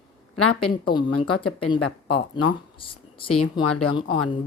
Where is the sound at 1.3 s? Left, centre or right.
Left.